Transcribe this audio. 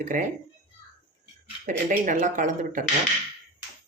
இப்போ ரெண்டையும் நல்லா கலந்து விட்டுடலாம்.